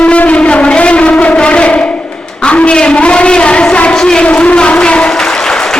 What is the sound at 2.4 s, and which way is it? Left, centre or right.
A woman's voice, left.